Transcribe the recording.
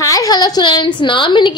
Hi hello students, நாம் இன்னைக்கு